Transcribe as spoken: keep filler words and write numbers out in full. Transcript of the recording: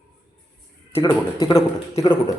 तिकडं कुठं, तिकडं कुठं, तिकडं कुठं?